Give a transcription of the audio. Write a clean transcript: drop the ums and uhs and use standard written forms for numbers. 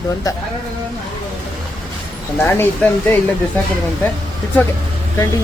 ಅಂತ. ಒಂದು ಆಣೆ ಇತ್ತಂತೆ, ಇಲ್ಲೇ ಬಿಸಾಕಿದ್ರಂತೆ. It's okay, continue.